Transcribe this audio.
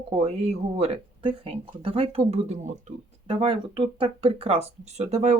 І говорить тихенько, давай побудемо тут. Давай, тут так прекрасно все, давай.